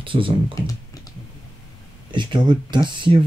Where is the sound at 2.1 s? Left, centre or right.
Centre.